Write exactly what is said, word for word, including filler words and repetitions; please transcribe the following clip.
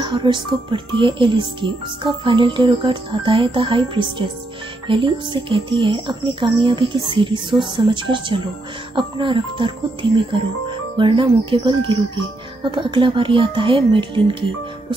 Horoscope पढ़ती है Alice की। उसका final tarot card आता है the high priestess. Heli उससे कहती है, अपनी कामयाबी की सीढ़ी सोच समझ कर चलो, अपना रफ्तार को धीमी करो वरना मुंह के बल गिरोगे। अब अगला बारी आता है मेडलिन की।